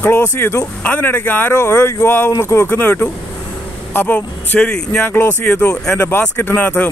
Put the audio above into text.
Close ചെയ്തു. അതിനിടയ്ക്ക് ആരോ എന്നൊക്കെ വെക്കുന്ന കേട്ടു. അപ്പം ശരി, ഞാൻ ക്ലോസ് ചെയ്തു. എന്റെ ബാസ്ക്കറ്റിനകത്ത്.